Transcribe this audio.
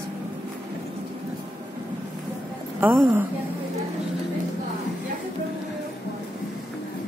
А.